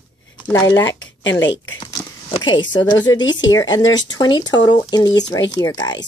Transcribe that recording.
Lilac, and Lake. Okay, so those are these here, and there's 20 total in these right here, guys.